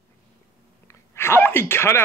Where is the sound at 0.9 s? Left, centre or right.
Left.